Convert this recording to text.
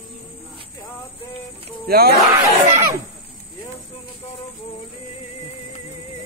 क्या देखो? यह सुनकर बोली।